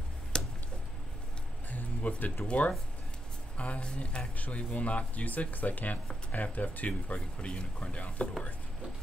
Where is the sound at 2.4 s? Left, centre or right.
Left.